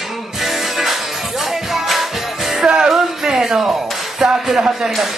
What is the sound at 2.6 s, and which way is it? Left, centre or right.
Music, right.